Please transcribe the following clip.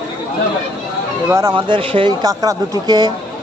এবার আমাদের সেই কাঁকড়া দুটিকে।